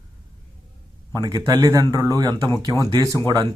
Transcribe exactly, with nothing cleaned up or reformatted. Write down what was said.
మనకి తల్లిదండ్రులు ఎంత ముఖ్యమో దేశం కూడా అంతే.